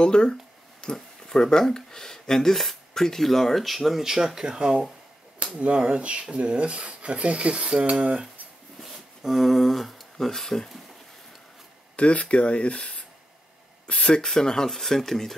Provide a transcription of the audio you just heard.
Holder for a bag, and this is pretty large. Let me check how large it is. I think it's let's see, this guy is 6.5 centimeters.